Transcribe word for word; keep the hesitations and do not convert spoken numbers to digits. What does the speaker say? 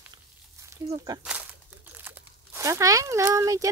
Chứ có cả, cả tháng nữa mới chín.